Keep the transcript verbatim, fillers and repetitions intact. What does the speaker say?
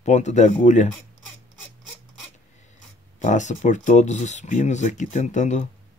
Ponta da agulha passa por todos os pinos aqui, tentando.